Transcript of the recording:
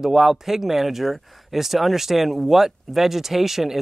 The wild pig manager is to understand what vegetation